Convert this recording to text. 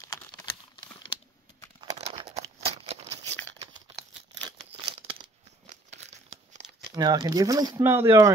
Now I can definitely smell the orange.